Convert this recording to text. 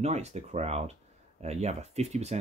Unites the crowd. You have a 50%